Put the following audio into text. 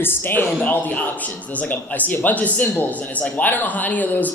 Understand all the options. There's like I see a bunch of symbols and it's like, well, I don't know how any of those